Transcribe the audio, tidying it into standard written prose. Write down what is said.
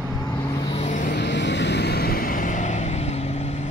(no speech)